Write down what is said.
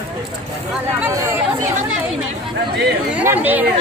นั่นเอง